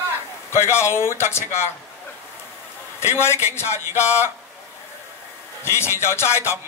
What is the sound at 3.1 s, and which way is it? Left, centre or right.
A man's voice, left.